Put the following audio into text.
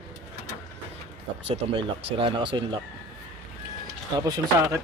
Tapos ito may lock. Sira na kasi yung lock. Tapos yung socket.